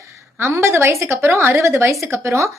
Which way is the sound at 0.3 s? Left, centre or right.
Right.